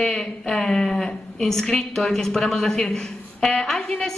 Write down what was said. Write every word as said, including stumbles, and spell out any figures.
Eh, inscrito y que podemos decir, eh, ¿alguien es